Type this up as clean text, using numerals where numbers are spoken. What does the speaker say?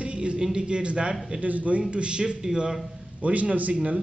Is indicates that it is going to shift your original signal.